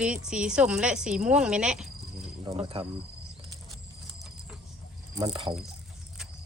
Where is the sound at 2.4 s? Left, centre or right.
Centre.